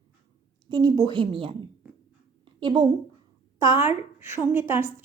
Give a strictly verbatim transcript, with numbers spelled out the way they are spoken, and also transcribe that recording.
তিনি বোহেমিয়ান এবং তার সঙ্গে তার।